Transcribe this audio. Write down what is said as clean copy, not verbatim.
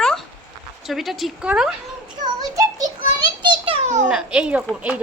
ছবিটা ঠিক করো। ছবিটা ঠিক করেছি তো। না, এইরকম।